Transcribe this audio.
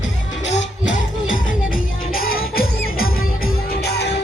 ఎవరకు ఎంకల్ల వియ్యాలో, పలుకుల రామాయ వియ్యాలో.